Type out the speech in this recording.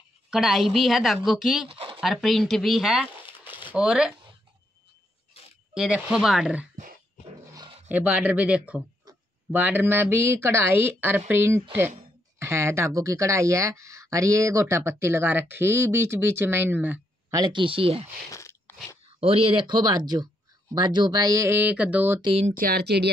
कढ़ाई भी है धागों की और प्रिंट भी है। और ये देखो बॉर्डर, ये बॉर्डर भी देखो, बॉर्डर में भी कढ़ाई और प्रिंट है, धागों की कढ़ाई है। और ये गोटा पत्ती लगा रखी बीच बीच में, इनमें हल्की सी है। और ये देखो बाजू, बाजू पे ये एक, दो, तीन, चार चिड़िया।